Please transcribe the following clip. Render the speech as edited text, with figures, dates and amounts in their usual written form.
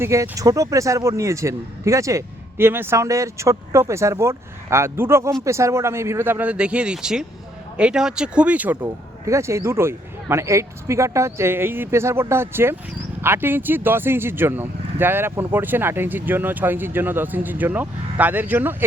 থেকে ছোট pressure board নিয়েছেন, ঠিক আছে, টিএমএস সাউন্ডের ছোট্ট প্রেসার বোর্ড। আর দু রকম প্রেসার বোর্ড আমি এই ভিডিওতে আপনাদের দেখিয়ে দিচ্ছি। এইটা হচ্ছে খুবই ছোট, ঠিক আছে, এই দুটোই, মানে এই স্পিকারটা হচ্ছে, এই প্রেসার বোর্ডটা হচ্ছে 8 ইঞ্চি 10 ইঞ্চির জন্য। যারা যারা ফোন করছেন 8 ইঞ্চির জন্য, 6 ইঞ্চির জন্য, 10 ইঞ্চির জন্য, তাদের জন্য।